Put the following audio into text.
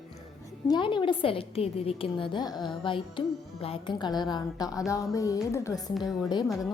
ഞാനിവിടെ സെലക്ട് ചെയ്തിരിക്കുന്നത് വൈറ്റും ബ്ലാക്കും കളറാണ് കേട്ടോ. അതാകുമ്പോൾ ഏത് ഡ്രസ്സിന്റെ കൂടെയും അതങ്ങ്.